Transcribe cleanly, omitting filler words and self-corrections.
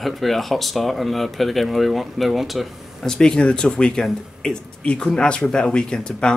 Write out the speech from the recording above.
Hopefully we get a hot start and play the game how we want to. And speaking of the tough weekend, you couldn't ask for a better weekend to bounce.